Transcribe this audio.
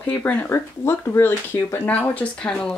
Paper, and it looked really cute, but now it just kind of